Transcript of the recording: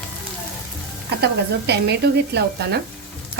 आता बघा, जो टॅमॅटो घेतला होता ना.